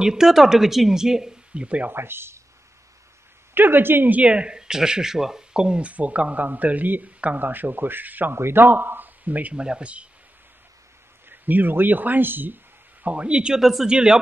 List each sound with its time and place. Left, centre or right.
0.0 s speech: centre
1.9 s speech: right
3.5 s speech: right
4.2 s speech: right
8.4 s speech: right
9.6 s speech: right
11.2 s speech: right
13.0 s speech: right
13.6 s speech: centre
13.8 s speech: centre